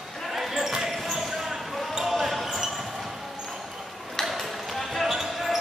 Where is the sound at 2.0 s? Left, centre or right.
Centre.